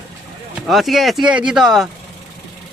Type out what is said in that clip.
Oh, sige, sige, dito.